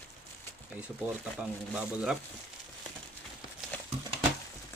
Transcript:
May suporta pang bubble wrap.